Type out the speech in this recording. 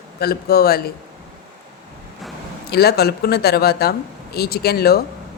కలుపుకోవాలి. ఇలా కలుపుకున్న తర్వాత ఈ చికెన్లో.